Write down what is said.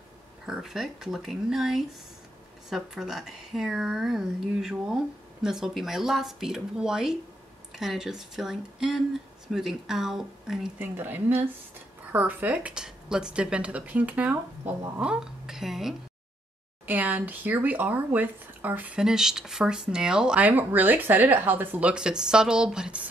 Perfect, looking nice. Except for that hair as usual. This will be my last bead of white. Kind of just filling in, smoothing out anything that I missed. Perfect. Let's dip into the pink now. Voila. Okay. And here we are with our finished first nail. I'm really excited at how this looks. It's subtle, but it's